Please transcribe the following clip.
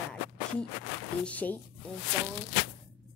I keep in shape and so on.